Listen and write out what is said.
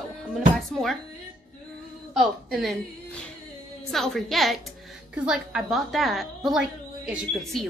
I'm gonna buy some more. Oh, and then it's not over yet, because like I bought that, but like as you can see,